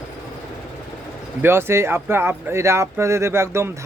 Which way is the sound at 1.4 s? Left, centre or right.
Right.